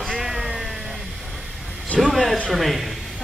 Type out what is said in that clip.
2 minutes remaining.